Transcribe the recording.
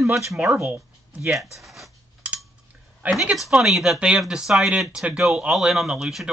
Much Marvel yet. I think it's funny that they have decided to go all in on the